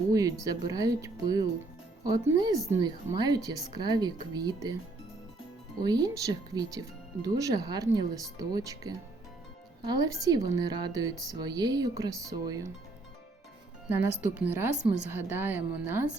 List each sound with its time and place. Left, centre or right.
0.1 s speech: centre
5.8 s speech: centre
13.9 s speech: centre